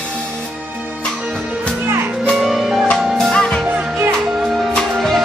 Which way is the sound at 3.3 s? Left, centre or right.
Centre.